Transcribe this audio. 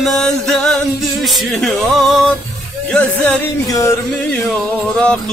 Elden düşüyor, gözlerim görmüyor.